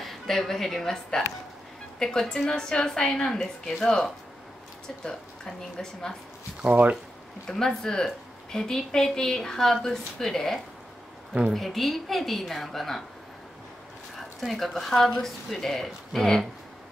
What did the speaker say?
だいぶ減りました。で、こっちの詳細なんですけど、ちょっとカンニングします。はい。まずペディペディハーブスプレー。ペディペディなのかな、とにかくハーブスプレーで、